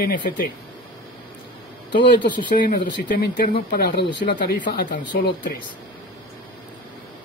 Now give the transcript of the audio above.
NFT. Todo esto sucede en nuestro sistema interno para reducir la tarifa a tan solo 3.